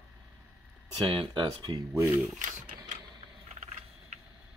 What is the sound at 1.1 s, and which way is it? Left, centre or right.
Speech, right.